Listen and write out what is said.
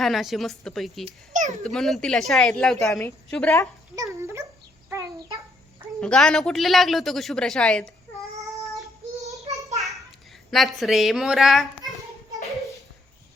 छान असे मस्त पैकी, म्हणून तिला शाळेत लावतो आम्ही. शुभ्रा, गाणं कुठलं लागलं होतं ग शुभ्रा शाळेत? नाच रे मोरा.